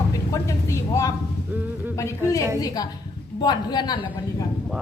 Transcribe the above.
เป็นคนจังซี่พร้อม บัดนี้คือเลขจังซี่ก็บ่อนเทื่อนั่นแหละบัดนี้ก็